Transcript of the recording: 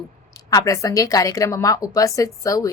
આ પ્રસંગે કાર્યક્રમમાં ઉપસ્થિત સૌએ.